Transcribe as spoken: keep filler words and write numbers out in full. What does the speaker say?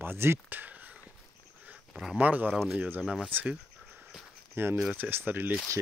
Visit भ्रमण गराउने योजनामा छु। यहाँनिर चाहिँ यसरी लेखिएको।